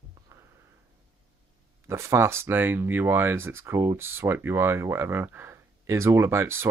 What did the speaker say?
The fast lane UI, as it's called, SwipeUI or whatever, is all about